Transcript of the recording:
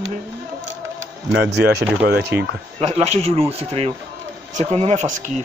No, zio, lascia giù quello da 5. Lascia giù Luzzi, trio. Secondo me fa schifo.